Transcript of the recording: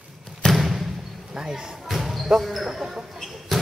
Nice. Go, go, go, go.